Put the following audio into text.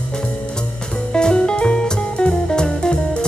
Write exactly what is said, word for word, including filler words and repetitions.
(no speech)